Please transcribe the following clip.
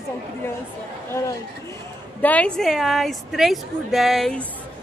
São criança. R$ 10, 3 por 10.